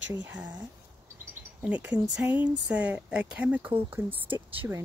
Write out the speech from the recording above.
Tree hair, and it contains a chemical constituent.